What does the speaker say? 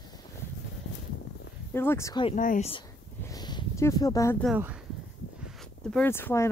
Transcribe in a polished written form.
It looks quite nice. I do feel bad though. The birds flying